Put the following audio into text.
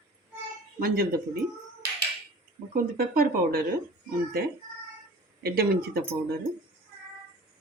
ಮಂಜಲ್ದ ಪುಡಿ, ಬೊಕ್ಕ ಒಂದು ಪೆಪ್ಪರ್ ಪೌಡರ್, ಒಂತೆ ಎಡ್ಡೆ ಮುಂಚಿತ ಪೌಡರ್.